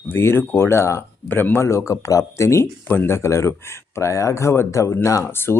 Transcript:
వీరు కూడా బ్రహ్మలోక ప్రాప్తిని పొందగలరు. ప్రయాగ వద్ద ఉన్న.